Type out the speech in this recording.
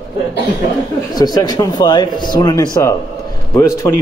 So section 5, Surah Nisa, verse 20.